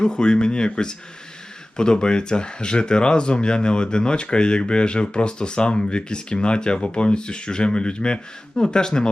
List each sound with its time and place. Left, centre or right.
0.0 s speech: left